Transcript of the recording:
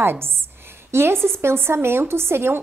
E esses pensamentos seriam